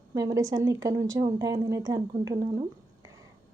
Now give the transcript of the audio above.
Memories అన్నీ ఇక్కడ నుంచే ఉంటాయని నేనైతే అనుకుంటున్నాను.